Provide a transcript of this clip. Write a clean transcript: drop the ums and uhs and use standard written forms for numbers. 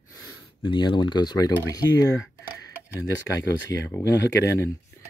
Then the other one goes right over here. And then this guy goes here. But we're going to hook it in and